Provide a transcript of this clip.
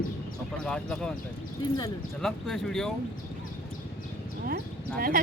आपण गावात लोक म्हणतात. तीन झालं. चला व्हिडिओ. हा?